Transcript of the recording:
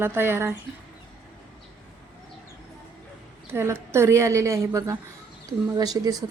तयार आहे. त्याला तरी आलेली आहे बघा, तुम्ही मगाशी दिसत.